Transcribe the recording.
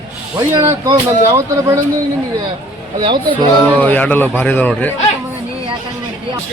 ಒಯ್ಯಣ ನಮ್ಗೆ ಯಾವ ಥರ ಬೇಡ ಅಂದ್ರೆ ನಿಮಗೆ ಅದು ಯಾವ ಥರ. ಸೊ ಎರಡೆಲ್ಲ ಭಾರಿ ಇದಾವೆ ನೋಡ್ರಿ.